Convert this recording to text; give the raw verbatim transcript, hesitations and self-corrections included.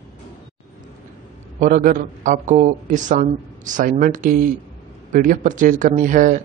और अगर आपको इस असाइनमेंट की P D F purchase करनी है।